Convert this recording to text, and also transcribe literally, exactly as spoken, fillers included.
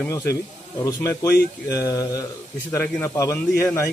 कर्मियों से भी, और उसमें कोई आ, किसी तरह की ना पाबंदी है ना ही।